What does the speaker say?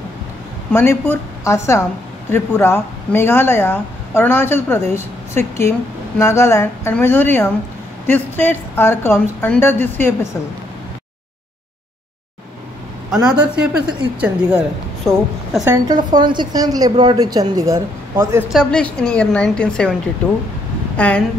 Manipur, Assam, Tripura, Meghalaya, Arunachal Pradesh, Sikkim, Nagaland and Mizoram, these states are comes under this CFSL. Another CFSL is Chandigarh. So, the Central Forensic Science Laboratory Chandigarh was established in year 1972 and